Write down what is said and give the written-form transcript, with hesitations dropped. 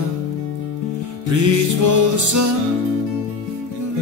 Reach for the sun.